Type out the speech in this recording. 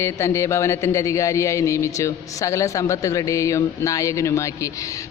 തന്റെ ഭവനത്തിന്റെ അധികാരിയായി നിയമിച്ചു. സകല സമ്പത്തുകളുടെയും നായകനുമാക്കി.